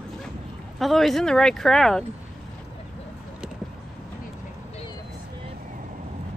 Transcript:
Although he's in the right crowd.